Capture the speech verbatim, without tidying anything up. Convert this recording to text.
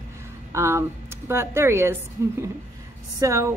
Um, but there he is. So.